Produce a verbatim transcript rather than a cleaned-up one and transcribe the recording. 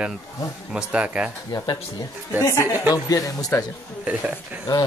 And mustache, huh? Yeah, Pepsi, yeah. Pepsi. Long beard and mustache. Yeah? Uh.